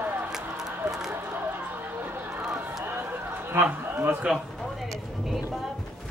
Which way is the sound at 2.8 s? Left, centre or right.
Right.